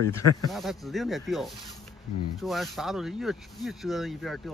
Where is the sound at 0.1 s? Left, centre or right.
Centre.